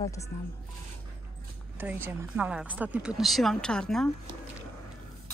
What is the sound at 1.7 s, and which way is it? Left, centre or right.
Speech, centre.